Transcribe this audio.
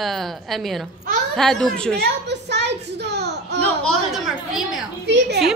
اميره، هادو بجوج. Male besides the No, all of them are female. Female.